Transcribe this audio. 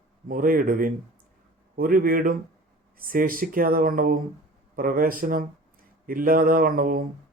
മുറയിടുവിൻ. ഒരു വീടും ശേഷിക്കാതവണ്ണവും പ്രവേശനം ഇല്ലാതവണ്ണവും.